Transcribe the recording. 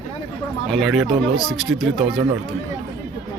వాళ్ళు అడిగేటోళ్ళు 63,000 అడుగుతున్నారు.